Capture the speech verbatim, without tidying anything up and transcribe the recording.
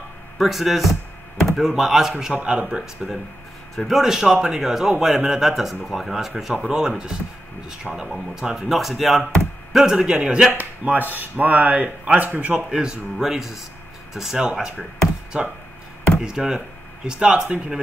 Bricks it is. I'm gonna build my ice cream shop out of bricks. But then, so he built his shop and he goes, oh, wait a minute, that doesn't look like an ice cream shop at all. Let me just, let me just try that one more time. So he knocks it down, builds it again. He goes, yep, my, my ice cream shop is ready to, to sell ice cream. So he's gonna, he starts thinking of